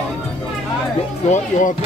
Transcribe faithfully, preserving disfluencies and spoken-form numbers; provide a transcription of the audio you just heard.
You, you want, you want